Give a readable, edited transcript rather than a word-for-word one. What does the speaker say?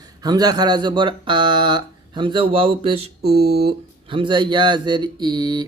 হামজা খারা জবর আ, হামজা ওয়াও পেশ উ, হামজা ইয়া জের ই।